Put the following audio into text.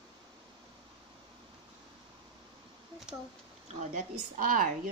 Ito. Oh, that is R.